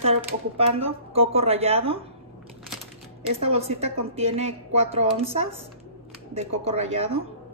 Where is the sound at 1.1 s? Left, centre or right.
Centre.